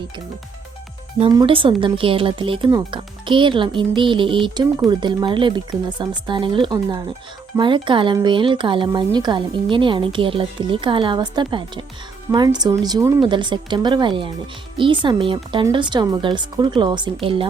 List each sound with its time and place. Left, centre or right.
1.2 s speech: right